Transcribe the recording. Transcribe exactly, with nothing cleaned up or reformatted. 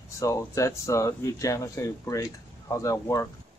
So that's a regenerative brake, how that works.